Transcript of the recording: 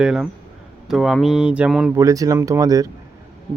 এলাম। তো আমি যেমন বলেছিলাম তোমাদের।